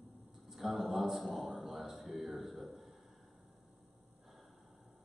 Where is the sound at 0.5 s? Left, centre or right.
Centre.